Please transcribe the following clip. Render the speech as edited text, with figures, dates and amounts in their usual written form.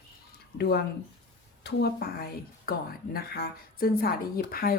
ดวง ทั่วไปก่อนนะคะ ซึ่งสาได้หยิบไพ่